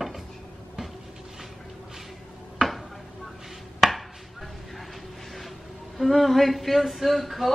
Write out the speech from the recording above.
Oh, I feel so cold.